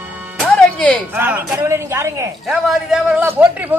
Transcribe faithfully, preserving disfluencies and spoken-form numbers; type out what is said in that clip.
யார் அங்கே? சாமி கடவுளே, நீங்க யாருங்க? தேவாதி தேவர்களா போற்றி.